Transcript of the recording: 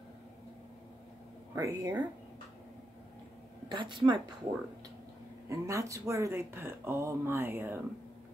Right here, that's my port. And that's where they put all my